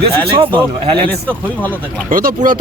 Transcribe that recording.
সব ভালো। অ্যালেক্স তো খুবই ভালো দেখলাম। ও তো পুরাতন।